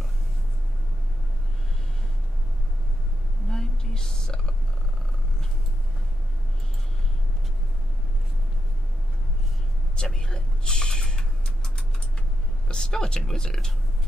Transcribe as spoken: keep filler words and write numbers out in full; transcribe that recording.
ninety-seven. Demilich. The Skeleton Wizard.